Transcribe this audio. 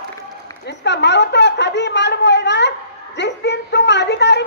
इसका महत्व कभी मालूम होएगा जिस दिन तुम अधिकारी।